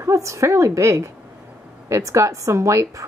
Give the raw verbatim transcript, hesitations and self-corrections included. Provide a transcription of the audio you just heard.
Oh, it's fairly big. It's got some white